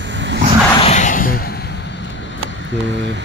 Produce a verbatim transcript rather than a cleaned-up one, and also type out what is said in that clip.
Okay. Ces.